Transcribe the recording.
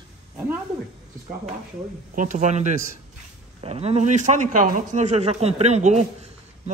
É nada, velho. Esses carros acham hoje. Quanto vale um desse? Cara, não me fala em carro não, senão eu já comprei um Gol.